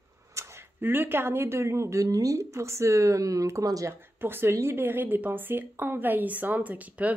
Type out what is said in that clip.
Le carnet de nuit pour se, comment dire, pour se libérer des pensées envahissantes qui peuvent